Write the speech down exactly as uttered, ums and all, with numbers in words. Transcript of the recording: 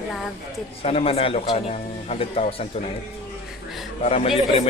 Love to Sana manalo ka ng one hundred thousand tonight. Para malibre mo.